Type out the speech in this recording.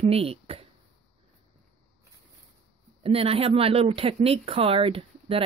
Technique. And then I have my little technique card that